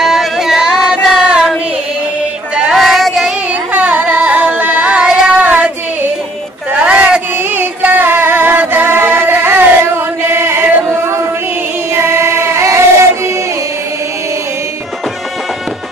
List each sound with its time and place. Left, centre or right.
0.0 s music: centre
2.7 s child singing: centre
3.7 s a sound: right; by 5.2 s centre
5.4 s child singing: right
6.7 s a sound: right
7.3 s music: right